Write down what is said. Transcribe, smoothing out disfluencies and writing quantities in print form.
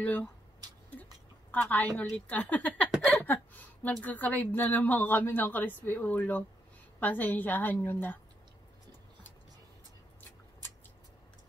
Kakain ulit ka. Nagka-crave na naman kami ng crispy ulo. Pasensyahan nyo na.